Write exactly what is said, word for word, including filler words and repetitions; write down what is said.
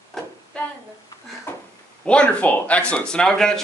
Ben. Wonderful, excellent. So now we've done it.